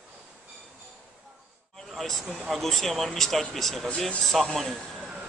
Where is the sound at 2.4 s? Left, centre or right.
Centre.